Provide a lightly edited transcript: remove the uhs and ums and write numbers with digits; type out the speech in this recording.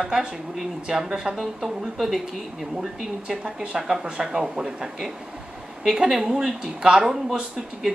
সেগুলি নিচে। আমরা সাধারণত উল্টো দেখি যে মূলটি নিচে থাকে, শাখা প্রশাখা উপরে থাকে। এখানে মূলটি কারণ বস্তুটিকে।